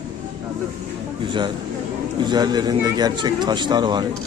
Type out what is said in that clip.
Güzel. Üzerlerinde gerçek taşlar var.